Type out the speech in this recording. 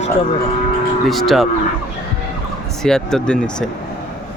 Disturb 76 দিন নিচে।